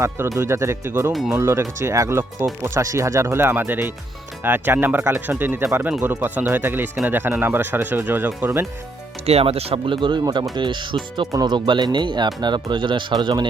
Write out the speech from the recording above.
মাত্র দুই দাঁতের একটি গরু, মূল্য রেখেছি 1,85,000 হলে আমাদের এই 4 নাম্বার কালেকশনটি নিতে পারবেন। গরু পছন্দ হয়ে থাকলে স্ক্রিনে দেখানো নাম্বারে সরাসরি যোগাযোগ করবেন। আজকে আমাদের সবগুলো গরুই মোটামুটি সুস্থ, কোনো রোগবালাই নেই। আপনারা প্রয়োজনে সরজমিনে।